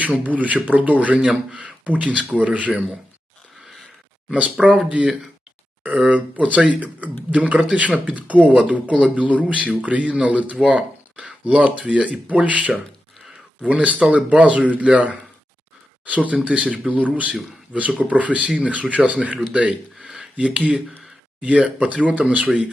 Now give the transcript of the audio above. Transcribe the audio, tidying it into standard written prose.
Будучи продовженням путінського режиму. Насправді, оцей демократична підкова довкола Білорусі, Україна, Литва, Латвія і Польща, вони стали базою для сотень тисяч білорусів, високопрофесійних сучасних людей, які є патріотами своєї.